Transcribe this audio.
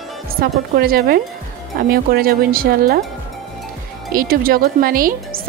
Support করে যাবেন, আমিও করে যাব ইনশাআল্লাহ। ইউটিউব জগৎ মানেই।